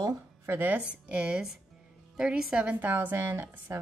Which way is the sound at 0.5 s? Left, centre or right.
Right.